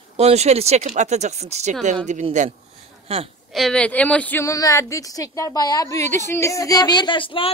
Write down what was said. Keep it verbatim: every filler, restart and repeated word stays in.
Onu şöyle çekip atacaksın çiçeklerin Tamam. dibinden. Heh. Evet, Emoşcuğumun verdiği çiçekler bayağı büyüdü. Şimdi size bir Arkadaşlar.